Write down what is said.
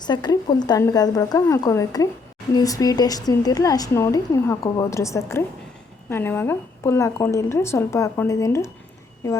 ಸಕ್ಕರೆ ಫುಲ್ ತಣ್ಣಗಾದ ಬಳಿಕ ಹಾಕೋಬೇಕು ರೀ. ನೀವು ಸ್ವೀಟ್ ಎಷ್ಟು ತಿಂತೀರಲ್ಲ ಅಷ್ಟು ನೋಡಿ ನೀವು ಹಾಕೋಬೋದು ರೀ ಸಕ್ಕರೆ. ನಾನು ಇವಾಗ ಫುಲ್ ಹಾಕ್ಕೊಂಡಿಲ್ಲ ರೀ, ಸ್ವಲ್ಪ ಹಾಕ್ಕೊಂಡಿದ್ದೀನಿ ರೀ. ಇವಾಗ.